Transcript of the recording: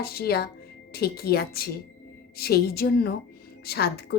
আসিয়া ঠেকিয়াছে। সেই জন্য সাধ।